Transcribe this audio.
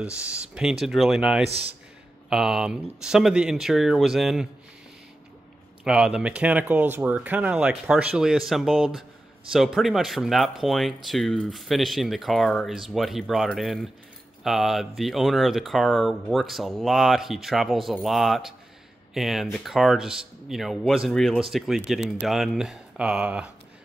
Painted really nice. Some of the interior was in. The mechanicals were kind of like partially assembled. So pretty much from that point to finishing the car is what he brought it in. The owner of the car works a lot. He travels a lot, and the car just, you know, wasn't realistically getting done.